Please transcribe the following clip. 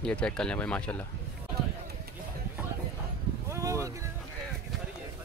ये चेक कर लें भाई माशाल्लाह।